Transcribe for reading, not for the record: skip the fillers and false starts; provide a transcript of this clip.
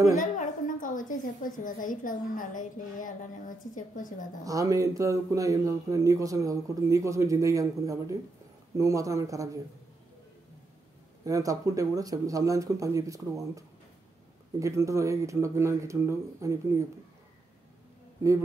పిల్లలు పడుకున్నాక వచ్చి చెప్పొచ్చు కదా, ఇట్లా ఉండాలి ఇట్లా చేయాలని వచ్చి చెప్పొచ్చు కదా. ఆమె ఎంత చదువుకున్నా ఏం చదువుకున్నా నీకోసం చదువుకుంటుంది, నీకోసం జిందగీ అనుకుంది కాబట్టి నువ్వు మాత్రం ఆమె ఖరాబ్ చేయకు. ఏదైనా తప్పు ఉంటే కూడా సంధానించుకుని పని చేయించుకుంటూ బాగుంటారు. గిట్లుంటున్నావు ఏ గిట్లుండకు గిట్లుండు అని చెప్పి నువ్వు చెప్పు. నీ.